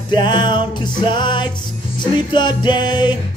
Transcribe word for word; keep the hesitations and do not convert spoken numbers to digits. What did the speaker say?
Down to sites, sleep the day.